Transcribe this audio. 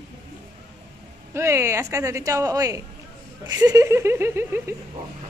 Weh, Aska jadi cowok, weh.